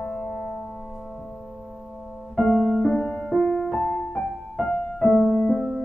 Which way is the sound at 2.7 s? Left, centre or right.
Centre.